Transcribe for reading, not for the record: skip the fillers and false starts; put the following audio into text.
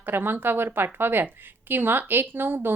क्रमांकावर पाठवाव्यात किंवा 192.